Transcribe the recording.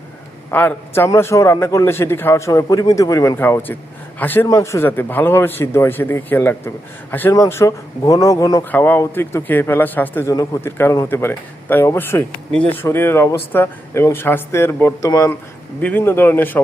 আর চামড়া সহ রান্না করলে সেটি খাওয়ার সময় পরিমিত পরিমাণ খাওয়া উচিত। হাঁসের মাংস যাতে ভালোভাবে সিদ্ধ হয় সেদিকে খেয়াল রাখতে হবে। হাঁসের মাংস ঘন ঘন খাওয়া, অতিরিক্ত খেয়ে ফেলা স্বাস্থ্যের জন্য ক্ষতির কারণ হতে পারে। তাই অবশ্যই নিজের শরীরের অবস্থা এবং স্বাস্থ্যের বর্তমান বিভিন্ন ধরনের।